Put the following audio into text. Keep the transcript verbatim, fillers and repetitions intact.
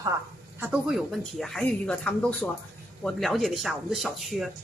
话，它都会有问题。还有一个，他们都说，我了解了一下，我们的小区。